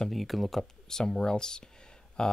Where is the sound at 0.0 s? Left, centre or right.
Centre.